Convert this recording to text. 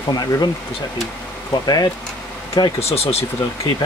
On that ribbon, because that'd be quite bad. Okay, because that's obviously for the keypad.